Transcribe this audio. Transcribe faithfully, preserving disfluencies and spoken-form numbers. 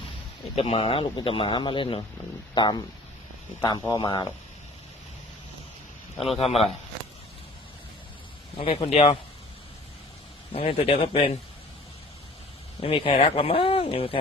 มีแต่หมาลูกมีแต่หมามาเล่นเนาะมันตาม มันตามพ่อมาหรอก แล้วหนูทำอะไร นั่งเล่นคนเดียว นั่งเล่นตัวเดียวก็เป็น ไม่มีใครรักละมั้งไม่มีใคร